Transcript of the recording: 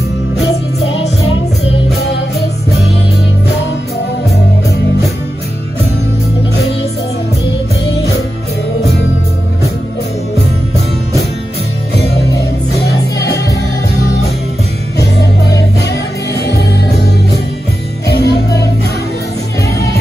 Hvis vi tager chancen, og hvis vi ikke formår at føle sig, så vil det jo gå. Tid og sted, passer på, jeg falder ned, eller på et fremmed sted.